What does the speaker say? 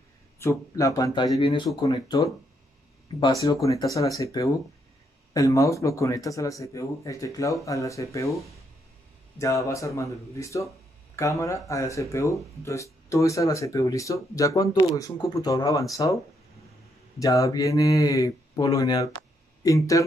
La pantalla viene su conector, vas y lo conectas a la CPU, el mouse lo conectas a la CPU, el teclado a la CPU, ya vas armándolo, ¿listo? Cámara a la CPU, entonces todo es a la CPU, ¿listo? Ya cuando es un computador avanzado, ya viene por lo general interno.